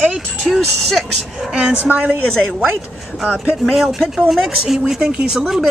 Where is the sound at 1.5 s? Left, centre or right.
Right.